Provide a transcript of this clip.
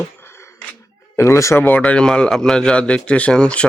এগুলো সব অর্ডারি মাল, আপনারা যা দেখতেছেন।